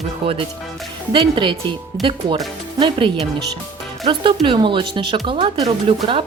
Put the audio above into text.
Виходить. День третій. Декор. Найприємніше. Розтоплюю молочний шоколад і роблю крапки.